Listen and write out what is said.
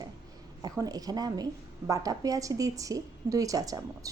এখন এখানে আমি বাটা পেঁয়াজ দিচ্ছি 2 চা চামচ।